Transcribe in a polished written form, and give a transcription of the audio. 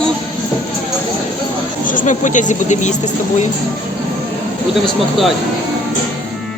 Що ж ми в потязі будемо їсти з тобою? Будемо смоктати.